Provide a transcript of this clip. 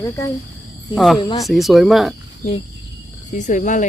ใกล้ๆสีสวยมาก สีสวยมาก นี่ สีสวยมากเลย